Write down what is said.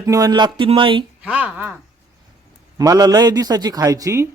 चटणीवाणी लागतील माई. हा हा. मला लय दिसाची खायची.